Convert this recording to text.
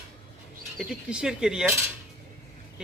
এটি কিসের কেরিয়ার?